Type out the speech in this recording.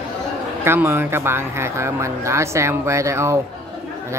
Cảm ơn các bạn hãy thợ mình đã xem video.